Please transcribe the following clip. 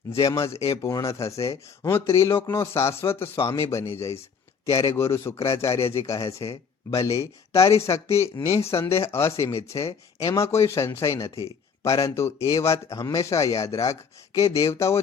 જેમ જ એ પૂર્ણ થશે, હું ત્રિલોકનો શાશ્વત સ્વામી બની જઈશ. ત્યારે ગુરુ શુક્રાચાર્યજી કહે છે, બલિ, તારી શક્તિ નિઃસંદેહ અસીમિત છે, એમાં કોઈ સંશય નથી. પરંતુ એ વાત હંમેશા યાદ રાખ કે દેવતાઓ